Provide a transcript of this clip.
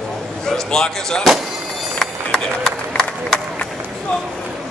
First block is up and down.